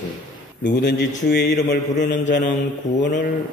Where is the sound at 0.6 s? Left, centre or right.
Left.